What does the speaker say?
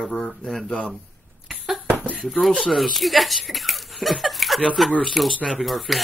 And the girl says, You guys are going. Yeah, I think we were still snapping our fingers.